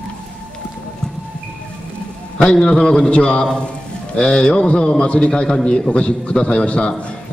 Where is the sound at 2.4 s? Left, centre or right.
Left.